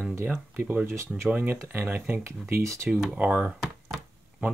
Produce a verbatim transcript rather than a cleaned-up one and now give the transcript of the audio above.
And yeah, people are just enjoying it, and I think these two are